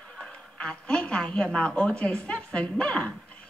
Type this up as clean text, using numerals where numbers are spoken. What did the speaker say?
I think I hear my O.J. Simpson now.